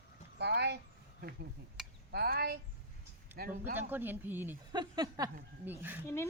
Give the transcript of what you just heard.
ปล่อย ปล่อย ผมก็จังคนเห็นผีนี่ บิ่ง เห็น